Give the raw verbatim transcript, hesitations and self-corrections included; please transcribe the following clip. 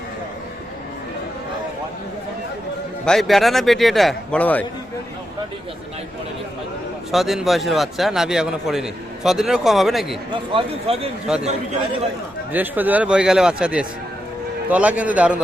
ভাই বেটা না বেটি এটা বড় ভাই? ছদিন বয়সের বাচ্চা, নাভি এখনো পড়েনি। ছদিনেরও কম হবে নাকি? ছদিন। বৃহস্পতিবারে বই গেলে বাচ্চা দিয়েছে। তলা কিন্তু দারুণ।